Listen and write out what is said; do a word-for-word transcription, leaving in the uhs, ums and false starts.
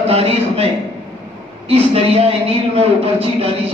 तारीख में इस दरियाए नील में वो पर्ची डाली।